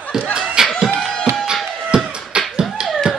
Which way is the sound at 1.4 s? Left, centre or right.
Right.